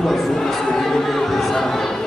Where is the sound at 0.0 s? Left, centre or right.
Centre.